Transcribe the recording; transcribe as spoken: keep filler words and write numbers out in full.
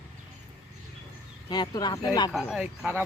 হ্যাঁ, তোর হাতে লাগলো। এই খারাপ।